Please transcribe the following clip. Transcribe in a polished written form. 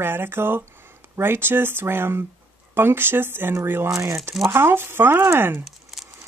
Radical, righteous, rambunctious, and reliant. Well, how fun!